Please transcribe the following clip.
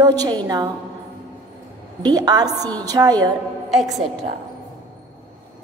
Indochina, DRC, Zaire, etc.